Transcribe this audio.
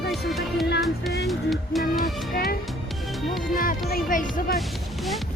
Tutaj są takie lampy na nockę. Można tutaj wejść, zobaczcie.